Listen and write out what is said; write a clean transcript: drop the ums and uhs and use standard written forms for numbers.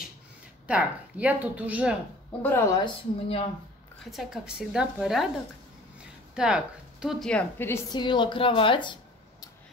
Так, я тут уже убралась. У меня, хотя, как всегда, порядок. Так, тут я перестелила кровать.